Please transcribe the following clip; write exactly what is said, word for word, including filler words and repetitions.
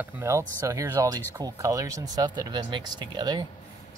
Melts. So here's all these cool colors and stuff that have been mixed together.